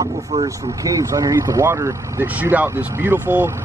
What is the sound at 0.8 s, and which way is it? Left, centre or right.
Speech, right.